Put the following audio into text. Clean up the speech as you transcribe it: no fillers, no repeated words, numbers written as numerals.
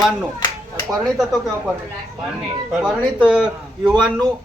યુવાનનું, પરિણીત હતો કે અપરિણીત? પરિણીત યુવાનનું.